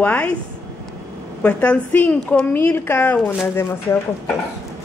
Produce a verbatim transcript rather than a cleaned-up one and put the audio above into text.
Cuestan cinco mil cada una, es demasiado costoso.